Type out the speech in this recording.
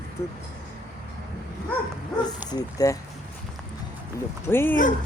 Тут ось цвіте люпин.